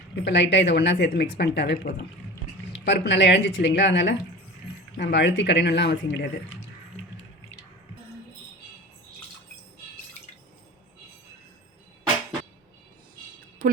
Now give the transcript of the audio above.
இப்போ லைட்டாக இதை ஒன்றா சேர்த்து மிக்ஸ் பண்ணிட்டாவே போதும். பருப்பு நல்லா இழஞ்சிச்சு இல்லைங்களா, அதனால் நம்ம அழுத்தி கடையணும்லாம் அவசியம் கிடையாது. புளி.